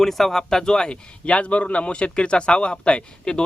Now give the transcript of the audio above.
19वा हप्ता जो आहे, याचबरोबर नमो शेतकरीचा 6वा हप्ता आहे ते.